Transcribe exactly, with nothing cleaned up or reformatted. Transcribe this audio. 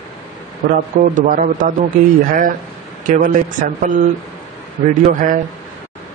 और आपको दोबारा बता दूं कि यह केवल एक सैंपल वीडियो है।